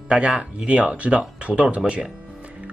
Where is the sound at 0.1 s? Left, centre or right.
Right.